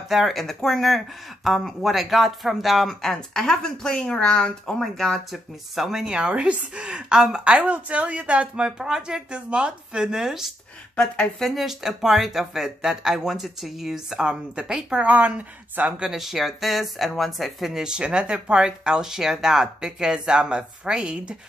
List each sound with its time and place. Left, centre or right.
0.1 s speech: centre
2.9 s speech: centre
5.3 s speech: centre
11.0 s speech: centre
11.4 s speech: centre; by 15.9 s right
16.0 s speech: centre
17.8 s speech: centre